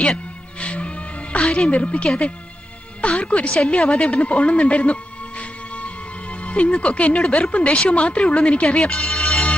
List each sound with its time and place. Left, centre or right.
0.6 s music: left
1.7 s speech: left
6.4 s music: left
6.8 s speech: left
8.9 s music: centre